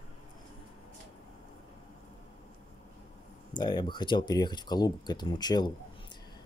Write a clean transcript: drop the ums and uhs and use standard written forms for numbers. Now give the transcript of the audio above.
Да, я бы хотел переехать в Калугу к этому челу.